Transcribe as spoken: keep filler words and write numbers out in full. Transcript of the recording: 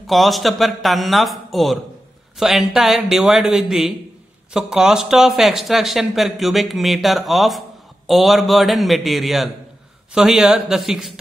Cost per ton of ore. So entire divide with the so cost of extraction per cubic meter of overburden material. So here the six.